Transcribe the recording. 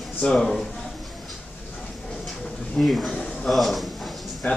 So he, at